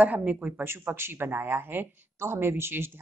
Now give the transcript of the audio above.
अगर हमने कोई पशु पक्षी बनाया है तो हमें विशेष।